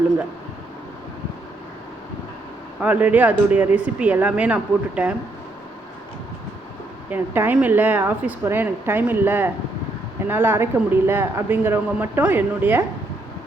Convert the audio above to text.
சொல்லுங்கள். ஆல்ரெடி அதோடைய ரெசிபி எல்லாமே நான் போட்டுட்டேன். எனக்கு டைம் இல்லை, ஆஃபீஸ் போகிறேன், எனக்கு டைம் இல்லை, என்னால் அரைக்க முடியல அப்படிங்கிறவங்க மட்டும் என்னுடைய.